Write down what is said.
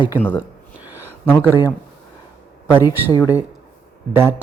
അയക്കുന്നത്. നമുക്കറിയാം, പരീക്ഷയുടെ ഡാറ്റ.